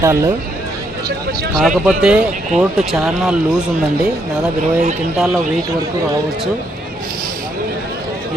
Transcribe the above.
కాకపోతే కోర్టు చాలా లూజ్ ఉందండి. దాదాపు 25 క్వింటాల వెయిట్ వరకు రావచ్చు.